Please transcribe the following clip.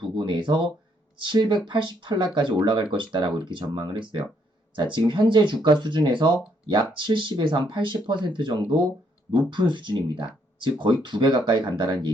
부근에서 780달러까지 올라갈 것이다 라고 이렇게 전망을 했어요. 자, 지금 현재 주가 수준에서 약 70에서 한 80% 정도 높은 수준입니다. 즉 거의 2배 가까이 간다는.